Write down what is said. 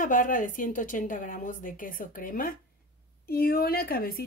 Una barra de 180 gramos de queso crema y una cabecita.